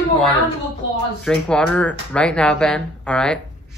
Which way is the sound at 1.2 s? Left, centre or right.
Centre.